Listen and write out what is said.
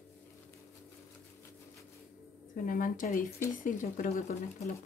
Es una mancha difícil, yo creo que con esto la